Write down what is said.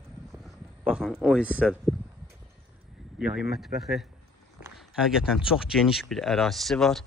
Baxın, o hissə yay mətbəxi. Həqiqətən çox geniş bir ərazisi var.